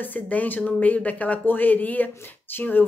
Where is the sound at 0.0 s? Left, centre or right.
Left.